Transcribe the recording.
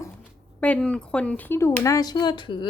เป็นคนที่ดูน่าเชื่อถือ